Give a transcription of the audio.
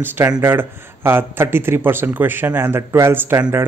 Standard 33% question and the 12th standard.